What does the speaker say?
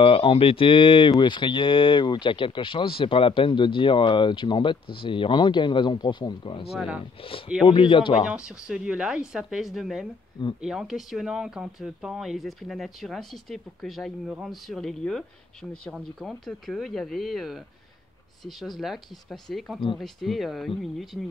Embêté ou effrayé ou qu'il y a quelque chose, c'est pas la peine de dire tu m'embêtes. C'est vraiment qu'il y a une raison profonde, quoi. Voilà. Et en les envoyant sur ce lieu-là, ils s'apaisent d'eux-mêmes. Et en questionnant, quand Pan et les esprits de la nature insistaient pour que j'aille me rendre sur les lieux, je me suis rendu compte qu'il y avait ces choses-là qui se passaient quand on restait une minute, une minute.